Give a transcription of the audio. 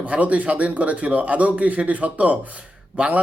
ভারতই স্বাধীন করেছিল। আদৌ কি সেটি সত্য? বাংলা।